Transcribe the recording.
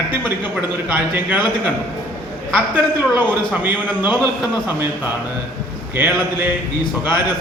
അട്ടിമറിക്കപ്പെടുന്ന ഒരു കാഴ്ചയും കേരളത്തിൽ കണ്ടു. അത്തരത്തിലുള്ള ഒരു സമീപനം നിലനിൽക്കുന്ന സമയത്താണ് കേരളത്തിലെ ഈ സ്വകാര്യ